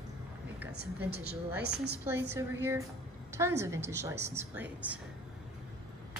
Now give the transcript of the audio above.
We've got some vintage license plates over here. Tons of vintage license plates.